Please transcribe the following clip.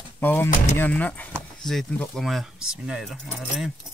Babamların yanına zeytin toplamaya. Bismillahirrahmanirrahim.